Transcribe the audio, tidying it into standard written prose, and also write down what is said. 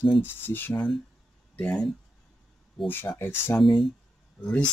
Decision. Then we shall examine risk.